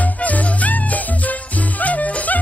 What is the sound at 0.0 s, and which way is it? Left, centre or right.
Music, left.